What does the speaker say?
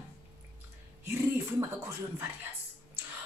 Hi rifu hi mhaka coronavirus.